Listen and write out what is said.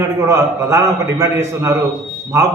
కూడా ప్రధాన ఒక డిమాండ్ చేస్తున్నారు. మాకు.